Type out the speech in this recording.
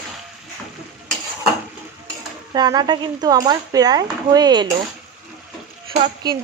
রান্নাটা কিন্তু আমার প্রায় হয়ে এলো। সব কিন্তু।